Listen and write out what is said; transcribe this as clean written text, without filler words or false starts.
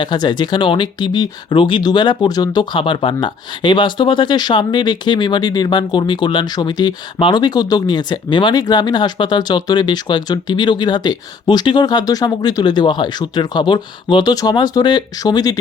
দেখা যায়, যেখানে অনেক টিবি রোগী দুবেলা পর্যন্ত খাবার পান না। এই বাস্তবতাকে সামনে রেখে মেমারি নির্মাণ কর্মী কল্যাণ সমিতি মানবিক উদ্যোগ নিয়েছে। মেমারি গ্রামীণ হাসপাতাল চত্বরে বেশ কয়েকজন টিবি রোগীর হাতে পুষ্টিকর খাদ্য সামগ্রী তুলে দেওয়া হয়। সূত্রের খবর, গত 6 মাস ধরে সমিতিটি